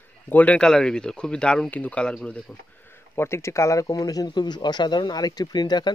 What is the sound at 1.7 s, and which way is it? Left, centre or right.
Speech, left.